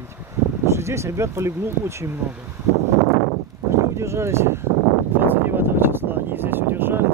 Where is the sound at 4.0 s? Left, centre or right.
Right.